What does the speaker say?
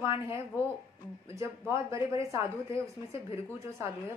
भगवान है वो जब बहुत बड़े बड़े साधु थे उसमें से भृगु जो साधु है।